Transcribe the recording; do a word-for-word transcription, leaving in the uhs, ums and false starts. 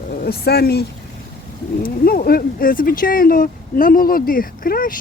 Самій, ну, е, звичайно, на молодих краще.